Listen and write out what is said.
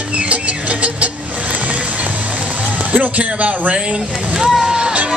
We don't care about rain.